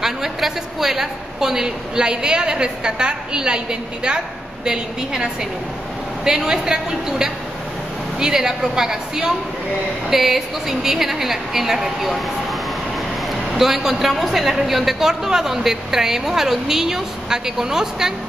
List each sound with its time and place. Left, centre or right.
0.0 s a man's voice: centre